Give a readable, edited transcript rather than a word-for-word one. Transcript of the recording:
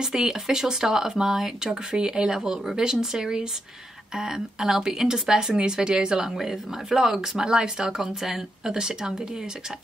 It's the official start of my Geography A-level revision series, and I'll be interspersing these videos along with my vlogs, my lifestyle content, other sit-down videos, etc.